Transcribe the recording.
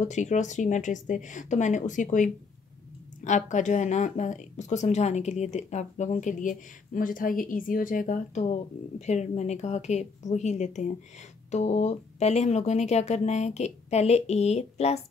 3 × 3 matrix थे, तो मैंने उसी को ही आपका जो है ना उसको समझाने के लिए आप लोगों के लिए मुझे था ये इजी हो जाएगा, तो फिर मैंने कहा कि वही लेते हैं। तो पहले हम लोगों ने क्या करना है कि पहले ए प्लस।